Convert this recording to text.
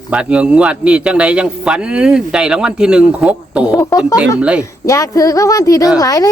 บัดงวดนี่จังใดยังฝันได้รางวัลที่หนึ่งหกโตเต็มๆเลย อยากถือรางวัลที่หนึ่งหลายเลย